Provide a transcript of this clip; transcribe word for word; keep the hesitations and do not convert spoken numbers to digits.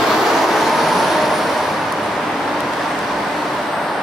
(no speech)